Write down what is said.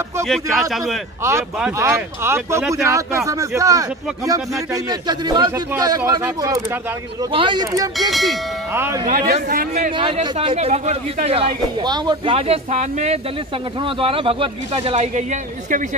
ये क्या चालू है? ये बात है, आपको गुजरात में समस्या है। कम करना चाहिए। केजरीवाल जीत गया, एक बार नहीं बोलोगे। वहाँ ईवीएम ठीक थी। राजस्थान में भगवत गीता जलाई गई है। राजस्थान में दलित संगठनों द्वारा भगवत गीता जलाई गई है, इसके विषय।